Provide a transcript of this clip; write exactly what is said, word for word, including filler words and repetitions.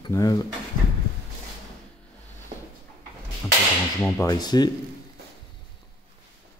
Neuve. Un peu de rangement par ici.